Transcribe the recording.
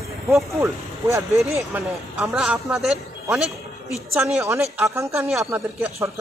Hopeful, we are very, মানে আমরা আপনাদের অনেক ইচ্ছা নিয়ে, অনেক আকাঙ্ক্ষা নিয়ে আপনাদেরকে সরকার।